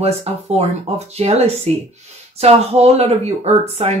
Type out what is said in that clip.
Was a form of jealousy. So a whole lot of you earth sign.